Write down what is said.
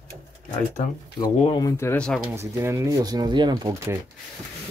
Ahí están. Los huevos no me interesa como si tienen nido, si no tienen, porque